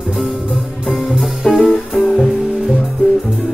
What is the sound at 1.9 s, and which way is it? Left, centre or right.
Music, left.